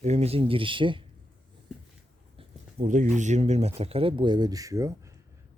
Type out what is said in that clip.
Evimizin girişi burada 121 metrekare bu eve düşüyor.